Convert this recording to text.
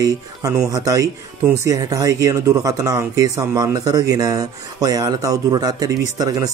97 366 කියන දුරකථන අංකය සම්බන්ධ කරගෙන ඔයාලා තවදුරටත් වැඩි විස්තර ගැන.